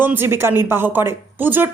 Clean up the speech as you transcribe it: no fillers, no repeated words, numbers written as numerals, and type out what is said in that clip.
জীবিকা নির্বাহ করে। পুজোর।